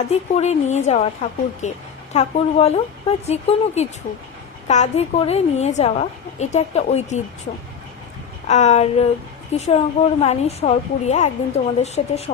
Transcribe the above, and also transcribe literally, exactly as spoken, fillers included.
কাঁধে করে নিয়ে যাওয়া ঠাকুরকে, ঠাকুর বলো বা যে কোনো কিছু কাঁধে করে নিয়ে যাওয়া, এটা একটা ঐতিহ্য। আর কৃষ্ণনগর মানে সরপুরিয়া, একদিন তোমাদের সাথে।